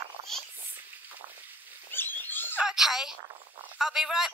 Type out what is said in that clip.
Okay, I'll be right.